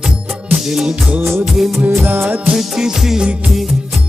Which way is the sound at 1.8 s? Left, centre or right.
Right.